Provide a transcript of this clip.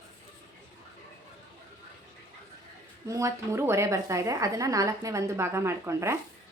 33.5 ಬರ್ತಾ ಇದೆ. ಅದನ್ನು ನಾಲ್ಕನೇ ಒಂದು ಭಾಗ ಮಾಡಿಕೊಂಡ್ರೆ.